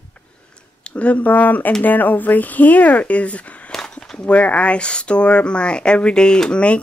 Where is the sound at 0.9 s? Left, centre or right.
Left.